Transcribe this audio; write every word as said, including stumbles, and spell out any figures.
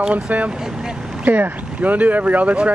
One, Sam? Yeah. You wanna do every other train?